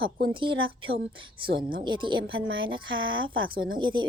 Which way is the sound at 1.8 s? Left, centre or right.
Right.